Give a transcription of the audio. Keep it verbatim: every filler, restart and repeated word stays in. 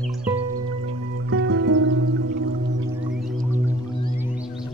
(no speech)